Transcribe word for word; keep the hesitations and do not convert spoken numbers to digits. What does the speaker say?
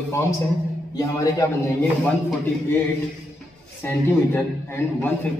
Forms हैं ये हमारे क्या बन जाएंगे, one forty eight centimetre and one.